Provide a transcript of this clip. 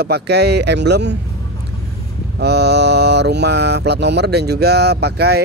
Pakai emblem rumah plat nomor dan juga pakai.